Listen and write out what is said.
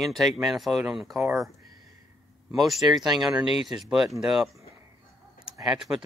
Intake manifold on the car. Most everything underneath is buttoned up. I have to put the